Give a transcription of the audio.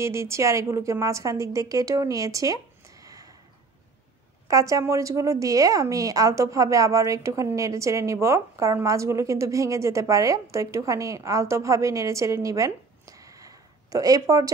দিচ্ছি, আর এগুলোকে মাঝখান দিক দিয়ে কেটেও নিয়েছি। কাঁচা মরিচগুলো দিয়ে আমি আলতোভাবে আবারও একটুখানি নেড়ে চেড়ে নিব, কারণ মাছগুলো কিন্তু ভেঙে যেতে পারে। তো একটুখানি আলতোভাবে নেড়ে চেড়ে নেবেন। তো এই পর্যায়ে।